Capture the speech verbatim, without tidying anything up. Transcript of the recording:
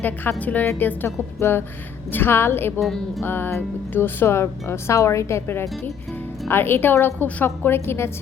এটা খাচ্ছিল, এর টেস্টটা খুব ঝাল এবং একটু সাওয়ারি টাইপের আর কি। আর এটা ওরা খুব শখ করে কিনেছে।